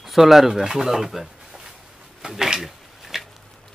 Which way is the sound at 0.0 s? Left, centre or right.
Centre.